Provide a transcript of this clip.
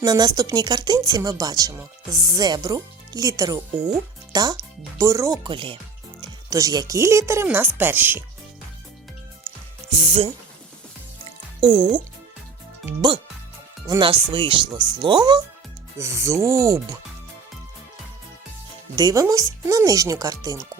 На наступній картинці ми бачимо зебру, літеру У та броколі. Тож які літери в нас перші? З, У, Б. В нас вийшло слово зуб. Дивимось на нижню картинку.